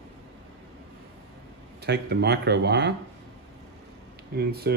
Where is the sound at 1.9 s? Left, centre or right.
Right.